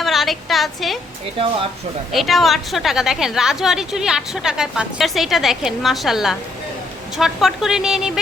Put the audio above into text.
আবার আরেকটা আছে, এটাও 800 টাকা। এটাও 800 টাকা। দেখেন রাজওয়ারি চুড়ি 800 টাকায় পাচ্ছে। আর সেইটা দেখেন মাশাআল্লাহ, ঝটপট করে নিয়ে নিবে।